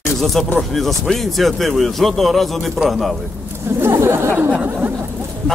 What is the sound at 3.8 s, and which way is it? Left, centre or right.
Speech, right.